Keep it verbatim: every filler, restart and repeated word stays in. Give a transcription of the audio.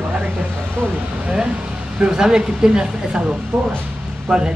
Sabe que es católico, ¿Eh? Pero sabe que tiene esa doctora. Cuando